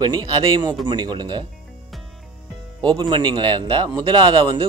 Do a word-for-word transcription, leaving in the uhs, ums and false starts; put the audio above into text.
பண்ணி அதையும் ஓப்பன் பண்ணிக்கொள்ளுங்க. ஓப்பன் பண்ணிங்களா இருந்தால் முதலாவதாக வந்து